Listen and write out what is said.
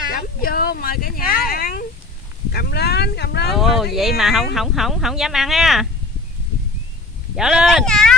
Chấm vô mời cả nhà ăn. Cầm lên, cầm lên. Ồ vậy mà không dám ăn ha. Dở lên.